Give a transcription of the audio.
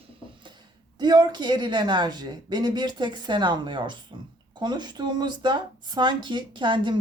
Diyor ki eril enerji, beni bir tek sen anlıyorsun. Konuştuğumuzda sanki kendim